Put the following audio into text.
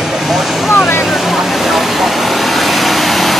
Come on, Andrew. Come on.